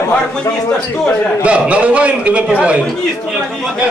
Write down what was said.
Гармоніста ж теж. Да, наливаємо і випиваємо. Гармоністу.